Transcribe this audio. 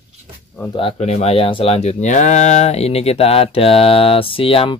Untuk aglonema yang selanjutnya ini kita ada Siam.